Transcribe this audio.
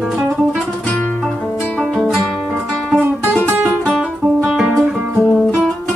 (no speech)